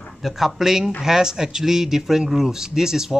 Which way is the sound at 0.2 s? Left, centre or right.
Centre.